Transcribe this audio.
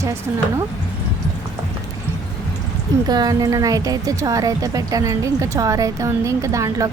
చేస్తున్నాను. ఇంకా నిన్న నైట్ అయితే చారు అయితే పెట్టానండి. ఇంకా చారు అయితే ఉంది. ఇంకా దాంట్లో.